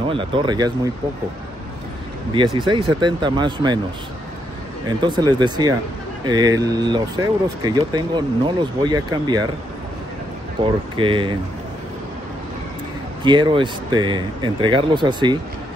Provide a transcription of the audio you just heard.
¿No? En la torre ya es muy poco. 16.70 más o menos. Entonces les decía, los euros que yo tengo no los voy a cambiar porque quiero entregarlos así.